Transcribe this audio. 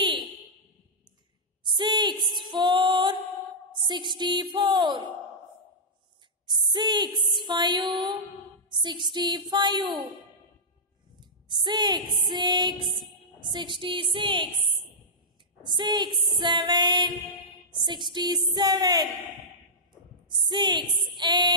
6 4 64, 6 5 65, 6 6 66, 6 7 67, 6 8.